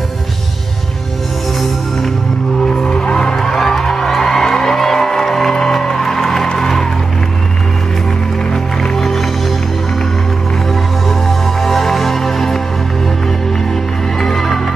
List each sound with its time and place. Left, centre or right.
2.6 s music: left
8.9 s music: centre
11.1 s music: centre
14.2 s music: centre